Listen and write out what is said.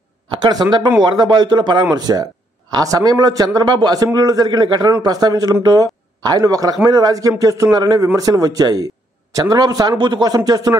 అక్కడ సందర్భం వరద బాధితుల పరామర్శ. ఆ సమయంలో చంద్రబాబు అసెంబ్లీలో జరిగిన ఘటనను ప్రస్తావించడంతో ఆయన ఒక రకమైన రాజకీయం చేస్తున్నారనే విమర్శలు వచ్చాయి. చంద్రబాబు సానుభూతి కోసం చేస్తున్న